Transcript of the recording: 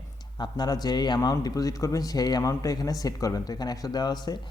আপনারা যেই amount deposit করবেন সেই অ্যামাউন্টটা এখানে সেট করবেন। তো এখানে 100 দেওয়া আছে।